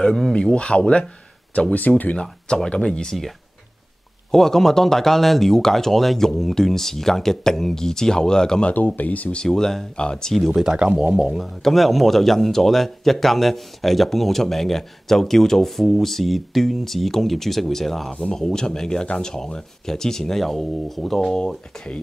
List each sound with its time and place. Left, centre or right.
0.0 s speech: centre
0.4 s speech: centre
2.1 s speech: centre
4.3 s speech: centre
8.7 s speech: left
9.4 s speech: centre
10.4 s speech: centre
11.6 s speech: centre
21.4 s speech: centre